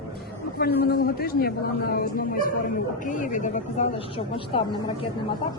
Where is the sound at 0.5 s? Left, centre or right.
Left.